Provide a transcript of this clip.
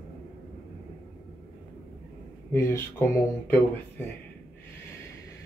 Es como un PVC.